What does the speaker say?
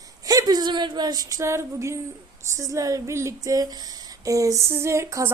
Hepinize merhaba arkadaşlar. Bugün sizlerle birlikte size kazan.